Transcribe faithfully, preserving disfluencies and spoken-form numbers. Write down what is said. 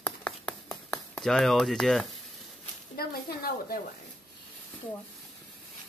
加油，姐姐！你都没看到我在玩。我。